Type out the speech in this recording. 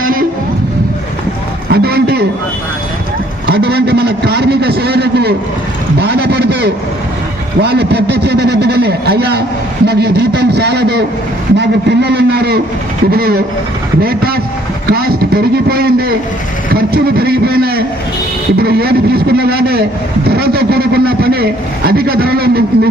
కానీ అటువంటి మన కార్మిక సోదరులకు బాధపడుతూ వాళ్ళు పొట్ట చేత పెట్టుకుని, అయ్యా మాకు ఈ జీతం చాలదు, మాకు పిల్లలు ఉన్నారు, ఇప్పుడు rate of cost పెరిగిపోయింది, ఖర్చులు పెరిగిపోయినాయి, ఇప్పుడు ఏది తీసుకున్నా కానీ ధరతో కూడుకున్న పని, అధిక ధరలు.